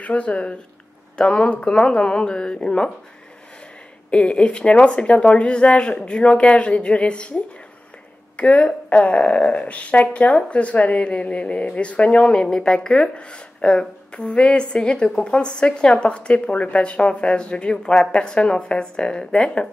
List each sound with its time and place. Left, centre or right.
0.0 s speech: left
4.1 s speech: left
8.4 s speech: left